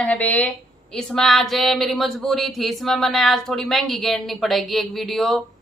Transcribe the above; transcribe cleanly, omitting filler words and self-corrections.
है बे, इसमें आज मेरी मजबूरी थी, इसमें मन्ने आज थोड़ी महंगी गेरनी पड़ेगी एक वीडियो।